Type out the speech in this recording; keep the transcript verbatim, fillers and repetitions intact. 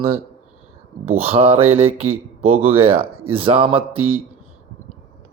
ബുഖാറയിലേക്ക് പോകുകയാണ്. ഇസാമത്തി.